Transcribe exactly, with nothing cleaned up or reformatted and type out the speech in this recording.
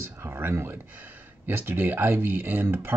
Of Renwood. Yesterday, Ivy and